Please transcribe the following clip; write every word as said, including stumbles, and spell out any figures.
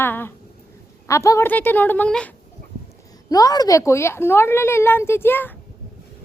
ಅಪ್ಪ ಬರ್ತೈತೆ ನೋಡು ಮಗ್ನೆ, ನೋಡಬೇಕು. ನೋಡ್ಲಿಲ್ಲ ಅಂತಿದ್ಯಾ?